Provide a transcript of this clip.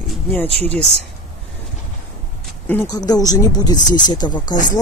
Дня через... Ну, когда уже не будет здесь этого козла.